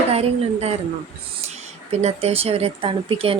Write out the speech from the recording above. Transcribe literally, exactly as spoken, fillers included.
കാര്യങ്ങളുണ്ടായിരുന്നു. പിന്നെ അത്യാവശ്യം അവരെ തണുപ്പിക്കാൻ.